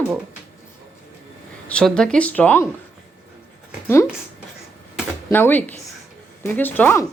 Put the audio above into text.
শ্রদ্ধা কি স্ট্রং? হুম, না উইক? তুমি কি স্ট্রং?